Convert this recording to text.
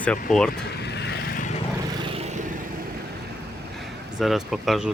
Порт. Зараз покажу.